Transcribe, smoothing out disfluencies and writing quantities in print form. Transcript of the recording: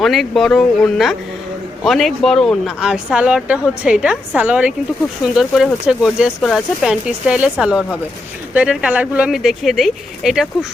অনেক বড় ওড়না, অনেক বড় ওড়না। আর সালোয়ারটা হচ্ছে এটা, সালোয়ারে কিন্তু খুব সুন্দর করে হচ্ছে গর্জিয়াস করা আছে, প্যান্টি স্টাইলে সালোয়ার হবে। তো এটার কালারগুলো আমি দেখিয়ে দিই। এটা খুব